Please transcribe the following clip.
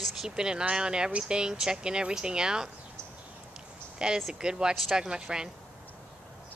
Just keeping an eye on everything, checking everything out. That is a good watchdog, my friend.